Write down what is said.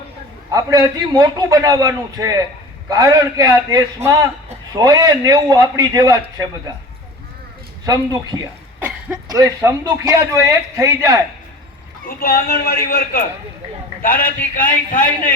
આપણે હજી મોટું બનાવવાનું છે, કારણ કે આ દેશમાં 100 90 આપણી જેવા જ છે બધા સમદુખિયા. તો એ સમદુખિયા જો એક થઈ જાય, તું તો આંગણવાડી વર્કર, તારાથી કાંઈ થાય નહીં.